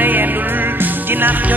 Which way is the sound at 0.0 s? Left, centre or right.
Right.